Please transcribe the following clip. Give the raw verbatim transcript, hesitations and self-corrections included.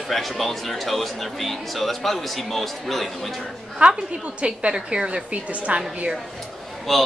Fracture bones in their toes and their feet, and so that's probably what we see most really in the winter. How can people take better care of their feet this time of year? Well,